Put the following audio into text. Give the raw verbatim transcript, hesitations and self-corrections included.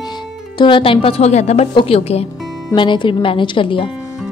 थोड़ा time pass हो गया था, but okay okay मैंने फिर भी मैनेज कर लिया।